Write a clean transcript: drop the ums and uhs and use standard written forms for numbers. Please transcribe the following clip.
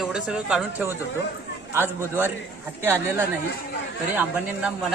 एवढं सगळं काढून ठेवत होतो. आज बुधवारी हत्ती आलेला नाही, तरी अंबानींना मना.